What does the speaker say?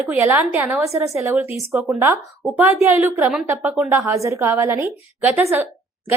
ఎలాంటి అనవసర సెలవులు తీసుకోకుండా ఉపాధ్యాయులు క్రమం తప్పకుండా హాజరు కావాలని, గత